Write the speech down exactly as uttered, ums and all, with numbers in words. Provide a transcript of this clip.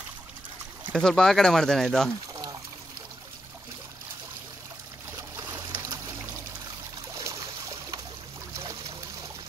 ಸ್ವಲ್ಪ ಆ ಕಡೆ ಮಾಡ್ತೇನೆ ಆಯ್ತಾ?